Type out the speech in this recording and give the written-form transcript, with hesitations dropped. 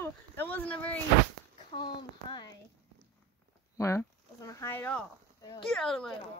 That wasn't a very calm hi. Well. Wasn't a hi at all. Get out of my way.